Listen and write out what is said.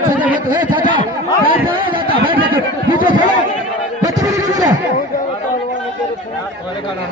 चाचा बैठ जा, बैठ जा, नीचे चलो, बदतमीजी नहीं करो।